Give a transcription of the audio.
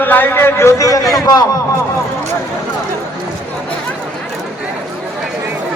লাইটের জ্যোতি একটু কম।